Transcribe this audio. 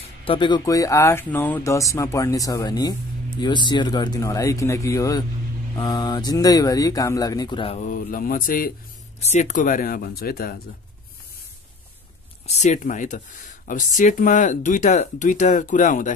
तपाईको कोही 8, 9, 10 मा पढ्ने छ भने यो सेयर गरिदिनु होला है, किनकि यो जिन्दगीभरि काम लाग्ने कुरा हो। ल म चाहिँ सेटको बारेमा भन्छु है त आज। सेटमा है त, अब सेटमा दुईटा कुरा हुँदा।